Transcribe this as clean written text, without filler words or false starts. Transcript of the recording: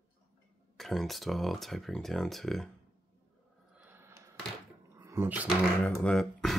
Cone style, tapering down to much smaller outlet.